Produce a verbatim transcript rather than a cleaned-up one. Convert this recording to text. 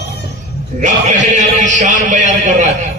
रब पहले आपकी शान बयान कर रहा है।